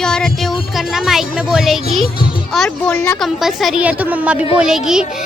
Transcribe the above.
औरतें उठ करना माइक में बोलेगी और बोलना कंपलसरी है तो मम्मा भी बोलेगी।